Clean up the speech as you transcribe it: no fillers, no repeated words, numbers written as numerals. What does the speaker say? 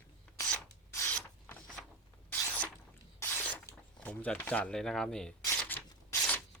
คมจัดๆเลยนะครับนี่